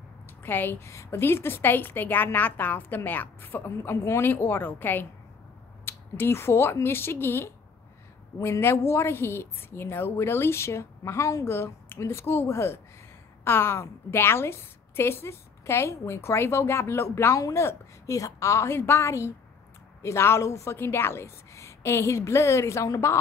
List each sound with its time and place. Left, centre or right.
0.4 s a woman's voice: left